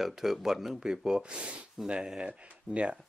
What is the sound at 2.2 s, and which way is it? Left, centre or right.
Speech, right.